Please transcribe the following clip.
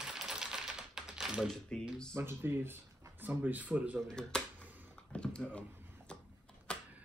A bunch of thieves. Bunch of thieves. Somebody's foot is over here. Uh-oh.